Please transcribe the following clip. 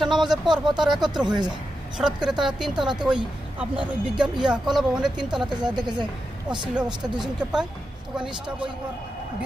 নামাজের পর পর তারা একত্র হয়ে যায়। হঠাৎ করে তারা তিনতলাতে ওই আপনার ওই বিজ্ঞান কলা ভবনের তিনতলাতে যায়, দেখে যে অশ্লীল অবস্থায় দুজনকে পায়। তখন স্টাফ ওই পর।